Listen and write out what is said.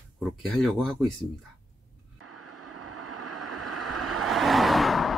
그렇게 하려고 하고 있습니다.